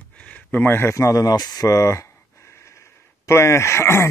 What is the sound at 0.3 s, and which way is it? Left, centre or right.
Speech, left.